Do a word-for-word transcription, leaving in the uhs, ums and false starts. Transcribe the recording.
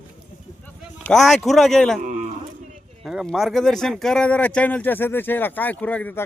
काय खुराक यायला? मार्गदर्शन करा जरा चॅनलच्या सदस्याला, काय खुराक देता?